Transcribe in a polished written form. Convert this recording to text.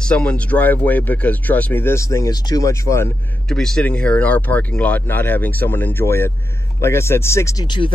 Someone's driveway, because trust me, this thing is too much fun to be sitting here in our parking lot not having someone enjoy it. Like I said, 62,000.